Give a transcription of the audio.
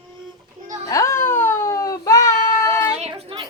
Oh, bye.